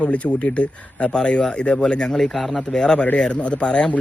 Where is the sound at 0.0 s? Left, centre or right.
Left.